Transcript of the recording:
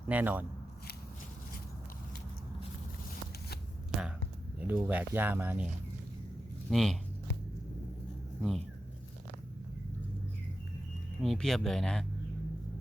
แน่นอน เดี๋ยวดูแหวกหญ้ามานี่ นี่ นี่ มีเพียบเลยนะฮะ